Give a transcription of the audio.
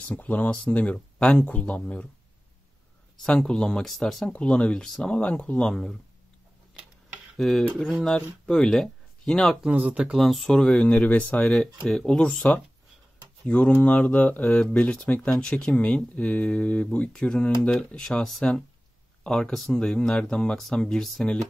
Kullanamazsın demiyorum. Ben kullanmıyorum. Sen kullanmak istersen kullanabilirsin ama ben kullanmıyorum. Ürünler böyle. Yine aklınıza takılan soru ve öneri vesaire olursa yorumlarda belirtmekten çekinmeyin. Bu iki ürünün de şahsen arkasındayım. Nereden baksam bir senelik.